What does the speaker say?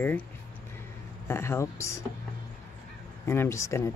That helps. And I'm just going to